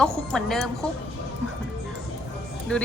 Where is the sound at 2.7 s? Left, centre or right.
Centre.